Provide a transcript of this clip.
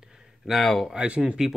Now, I've seen people